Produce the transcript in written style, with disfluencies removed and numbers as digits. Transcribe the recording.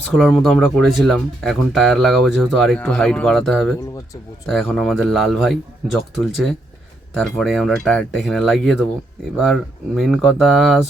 খোলার মতো আমরা করেছিলাম, এখন টায়ার লাগাবো যেহেতু আর একটু হাইট বাড়াতে হবে, তাই এখন আমাদের লাল ভাই জগ তুলছে, তারপরে আমরা টায়ারটা এখানে লাগিয়ে দেবো। এবার মেন কথা,